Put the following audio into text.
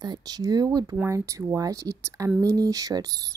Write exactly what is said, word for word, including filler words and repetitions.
that you would want to watch. It's a mini short.